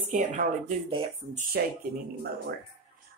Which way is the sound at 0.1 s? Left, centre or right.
Right.